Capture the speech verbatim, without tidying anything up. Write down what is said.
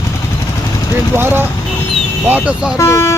దీని ద్వారా బాటసారులు.